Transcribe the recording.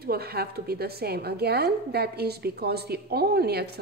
will have to be the same. Again, that is because the only